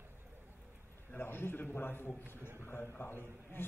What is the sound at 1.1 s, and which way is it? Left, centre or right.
A man's voice, left.